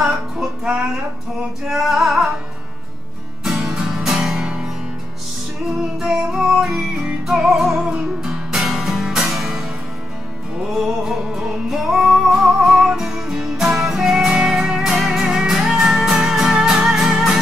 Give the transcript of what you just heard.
こたなとじゃ死んでもいいと思うんだね。